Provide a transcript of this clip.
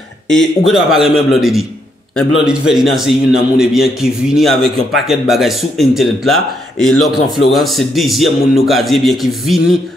E ou gen dwa pa renmen Blondedy. Men Blondedy Ferdinand se youn nan moun ebyen ki vini avèk yon pakèt bagay sou entènèt la. E lè w pran Florence se dezyèm moun nou ka di ebyen ki vini.